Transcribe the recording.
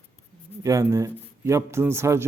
Yani yaptığınız harcama